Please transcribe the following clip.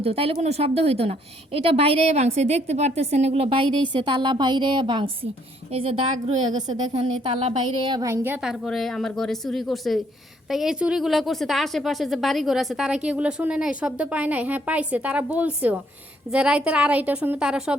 তাইলে কোনো শব্দ হইতো না। এটা বাইরে ভাঙছে, দেখতে পারতেছেন এগুলো বাইরেইছে, তালা বাইরে ভাঙছে, এই যে দাগ রয়ে গেছে দেখেন, এই তালা বাইরে ভাঙ্গা তারপরে আমার ঘরে চুরি করছে। তাই এই চুরিগুলো করছে, তা আশেপাশে যে বাড়িঘর আছে তারা কি এগুলো শুনে নাই, শব্দ পায় নাই? হ্যাঁ পাইছে, তারা বলছেও যে রাতের 2:30টার সময় তারা সব।